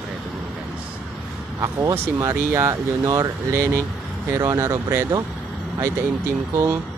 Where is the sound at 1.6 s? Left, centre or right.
Right.